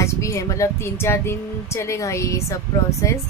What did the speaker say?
आज भी है, मतलब 3-4 दिन चलेगा ये सब प्रोसेस।